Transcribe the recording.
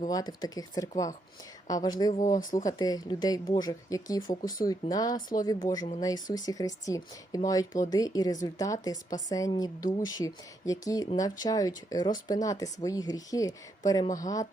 Бувати в таких церквах. А важливо слухати людей Божих, які фокусують на Слові Божому, на Ісусі Христі і мають плоди і результати спасенні душі, які навчають розпинати свої гріхи, перемагати.